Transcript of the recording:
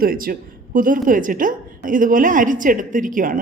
വെച്ചു. കുതിർത്ത് വെച്ചിട്ട് ഇതുപോലെ അരിച്ചെടുത്തിരിക്കുകയാണ്.